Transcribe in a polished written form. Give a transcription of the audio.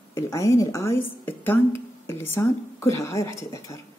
العين، ال eyes، ال tongue، اللسان، كلها هاي راح تتأثر.